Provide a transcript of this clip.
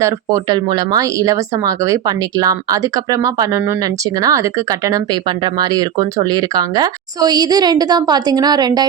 Portal மூலமாக இலவசமாகவே பண்ணிக்கலாம். அதுக்கப்புறமா பண்ணணும்னு நினச்சிங்கன்னா அதுக்கு கட்டணம் பே பண்ணுற மாதிரி இருக்கும்னு சொல்லியிருக்காங்க. ஸோ இது ரெண்டு தான் பார்த்தீங்கன்னா.